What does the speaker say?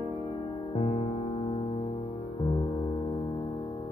(no speech)